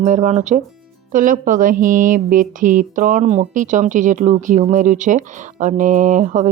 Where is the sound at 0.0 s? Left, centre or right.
Right.